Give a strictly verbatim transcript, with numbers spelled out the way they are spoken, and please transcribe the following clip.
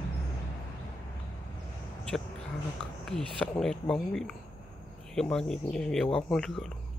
Chất đá cực kỳ sắc nét bóng mịn. Các bạn nhìn nhiều óc lửa luôn.